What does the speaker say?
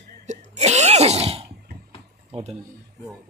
વાંધો નહીં.